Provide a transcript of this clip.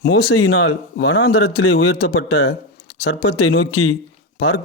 மோசேயினால் வனாந்தரத்திலே உயர்த்தப்பட்ட சர்ப்பத்தை நோக்கி பார்க்க.